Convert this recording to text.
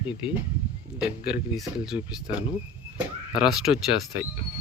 ఇది దగ్గరికి తీసుకెళ్ళి చూపిస్తాను. రస్ట్ వచ్చేస్తాయి.